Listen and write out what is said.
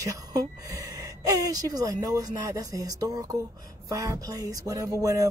show. And she was like, no, it's not. That's a historical fireplace, whatever, whatever.